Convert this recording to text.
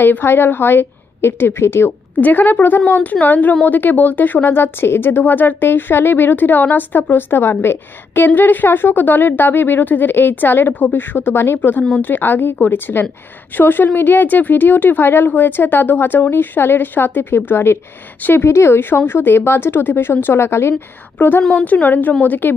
Viral হয় একটি video, যেখানে প্রধানমন্ত্রী নরেন্দ্র মোদীকে বলতে শোনা যাচ্ছে যে 2023 সালে বিরোধীরা অনাস্থা প্রস্তাব আনবে। কেন্দ্রের শাসক দলের দাবি, বিরোধীদের এই চালের ভবিষ্যৎবাণী প্রধানমন্ত্রী আগেই করেছিলেন। সোশ্যাল মিডিয়ায় যে ভিডিওটি ভাইরাল হয়েছে তা 2019 সালের 7 ফেব্রুয়ারির। সে ভিডিওই সংসদে বাজেট অধিবেশন চলাকালীন প্রধানমন্ত্রী নরেন্দ্র মোদীকে।